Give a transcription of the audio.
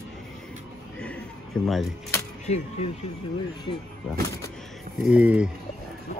Que mais aqui? Sigo, sigo, sigo, sigo. Tá. E.